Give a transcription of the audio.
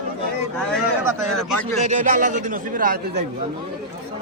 আল্লাহ যদি নসিবের আয়তে যাইব।